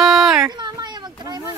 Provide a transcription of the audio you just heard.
Si Mama ay mag-try mo.